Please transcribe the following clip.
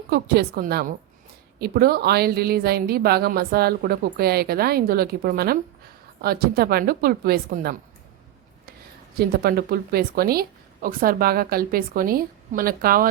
Cook చేసుకుందాము. ఇప్పుడు oil release అయింది, బాగా మసాలాలు కూడా కుక్ అయ్యాయి కదా. ఇందులోకి ఇప్పుడు మనం చింతపండు పులుపు వేసుకుందాం. చింతపండు పులుపు వేసుకొని ఒకసారి బాగా కలిపేసుకొని మనకు.